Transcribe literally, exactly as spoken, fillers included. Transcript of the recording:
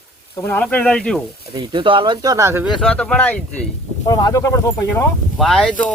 તો મને હાલો કઈ જાય ગયું. ઈટો તો હાલવાનું ચો ના છે, વેચવા તો મળાય જ છે. પણ વાદો કર પડતો પૈસાનો. વાયદો.